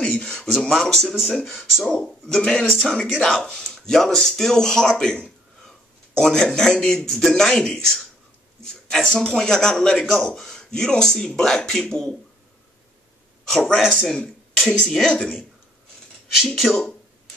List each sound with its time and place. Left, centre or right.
0.0 s a sound: centre
0.5 s a man's voice: centre
2.2 s a man's voice: centre
5.2 s a sound: centre
6.6 s a man's voice: centre
13.5 s a man's voice: centre
16.3 s speech: centre